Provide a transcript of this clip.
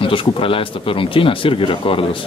Taškų praleista per rungtynes irgi rekordas.